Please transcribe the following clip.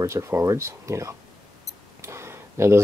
Or forwards, you know. Now those